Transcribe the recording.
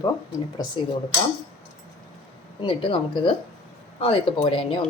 അപ്പോൾ ഇങ്ങനെ പ്രസ് ചെയ്ത് കൊടുക്കാം. എന്നിട്ട് നമുക്കിത് ആദ്യത്തെ പോലെ തന്നെ.